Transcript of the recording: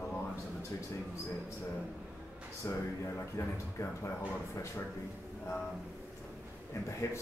Lions are the two teams that, so you know, like you don't have to go and play a whole lot of flash rugby, and perhaps.